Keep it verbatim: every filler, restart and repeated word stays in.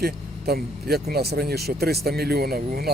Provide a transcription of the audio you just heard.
Там, як у нас раніше, триста мільйонів. У нас.